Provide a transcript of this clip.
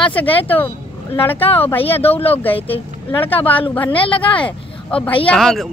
से गए तो लड़का और भैया दो लोग गए थे। लड़का बालू भरने लगा है और भैया।